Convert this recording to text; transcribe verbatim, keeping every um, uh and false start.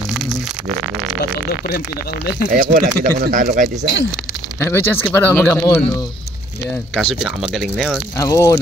Biro mo. Bato daw pre ang pinakahuli. Kaya ko, wala gid ako natalo kahit isa. Ay, may chance ka pa naman maghamon. Oh. Yan. Kaso pinakamagaling na yun. Ah, oo.